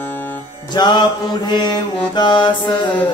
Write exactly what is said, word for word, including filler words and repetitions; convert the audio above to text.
ज्या पुढे उदास.